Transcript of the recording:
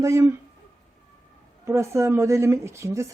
Burası modelimin ikinci.